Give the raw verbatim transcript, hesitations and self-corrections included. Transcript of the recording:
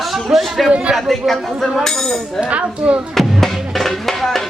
পুরুষরা বুড়া দেখা তাদের মনে করতেছে। আও। ভাই।